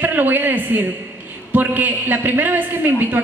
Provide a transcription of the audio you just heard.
Lo voy a decir, porque la primera vez que me invitó a